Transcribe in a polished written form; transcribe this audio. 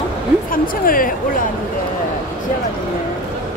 응? 3층을 올라왔는데 지하가 있네.